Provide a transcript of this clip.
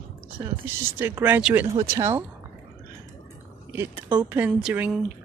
So this is the Graduate Hotel. It opened during